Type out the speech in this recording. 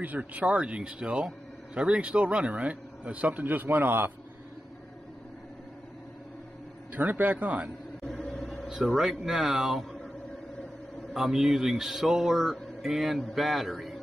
Are charging still, so everything's still running, right? Something just went off. Turn it back on. So right now, I'm using solar and battery.